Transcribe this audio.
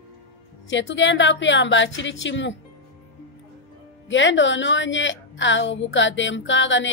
Kye tugenda kuyamba kiri kimu, genda onoonye obukadde 6.